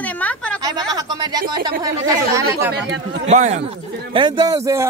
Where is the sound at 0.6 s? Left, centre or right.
Centre.